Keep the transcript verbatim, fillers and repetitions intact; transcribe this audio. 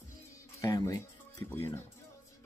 Family, people you know.